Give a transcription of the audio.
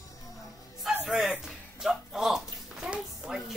Cedric! Jump off! Jason.